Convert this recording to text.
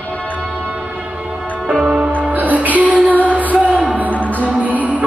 Looking up from underneath.